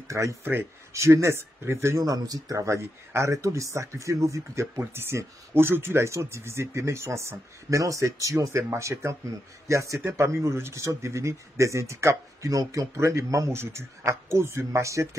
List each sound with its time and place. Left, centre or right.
0.1 s speech: right
2.0 s speech: right